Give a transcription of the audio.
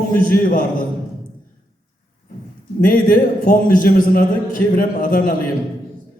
Müziği vardı. Neydi? Fon müziğimizin adı Kivrem Adanalıyım.